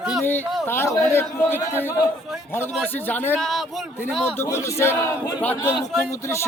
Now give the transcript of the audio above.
তিনি তার অনেক কৃতিত্ব ভারতবাসী জানেন। তিনি মধ্যপ্রদেশের প্রাক্তন মুখ্যমন্ত্রী।